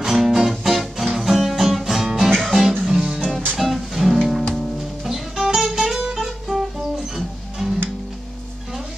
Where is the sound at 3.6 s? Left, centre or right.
Centre.